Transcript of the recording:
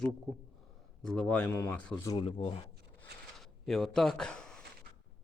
Трубку, зливаємо масло з рульового. І отак.